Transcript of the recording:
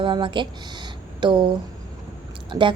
আমাকে। তো দেখো।